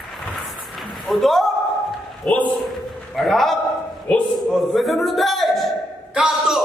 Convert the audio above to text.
Odô! Osso! Parado! Osso! Coisa número 10! Cato!